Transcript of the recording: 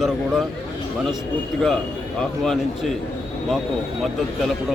అందరూ కూడా మనస్ఫూర్తిగా ఆహ్వానించి మాకు మద్దతు తెలపడం.